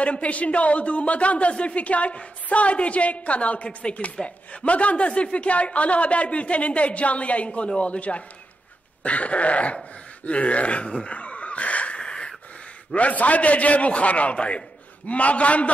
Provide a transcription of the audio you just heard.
Peşinde olduğu Maganda Zülfikar sadece Kanal 48'de. Maganda Zülfikar ana haber bülteninde canlı yayın konuğu olacak. Ve sadece bu kanaldayım. Maganda.